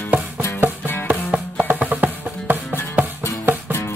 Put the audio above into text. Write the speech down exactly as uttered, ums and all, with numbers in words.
(no speech)